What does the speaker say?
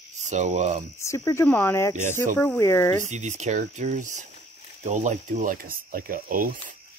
So super demonic, yeah, super weird. You see these characters? They'll like do like a oath.